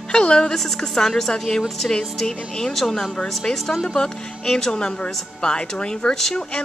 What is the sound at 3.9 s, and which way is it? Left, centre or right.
Speech, centre.